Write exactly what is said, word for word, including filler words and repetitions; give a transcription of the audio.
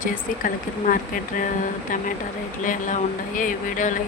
వచ్చేసి కలికిరి మార్కెట్ టమాటా రేట్లు ఎలా ఉన్నాయి ఈ వీడియోలో.